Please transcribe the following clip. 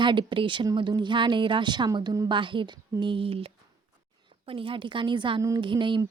ह्या डिप्रेशनमधून, ह्या नैराश्यामधून बाहेर नेईल. पण ह्या ठिकाणी जाणून घेणं.